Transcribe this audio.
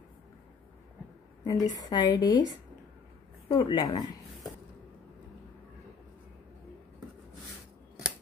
And this side is root 11.